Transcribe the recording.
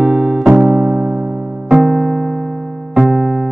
(no speech)